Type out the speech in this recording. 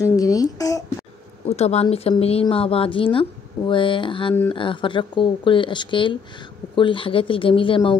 جنيه. وطبعا مكملين مع بعضينا وهنفرجكم كل الاشكال وكل الحاجات الجميلة.